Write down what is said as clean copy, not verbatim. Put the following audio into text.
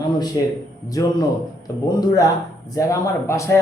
মানুষের জন্য। তো বন্ধুরা, যারা আমার বাসায়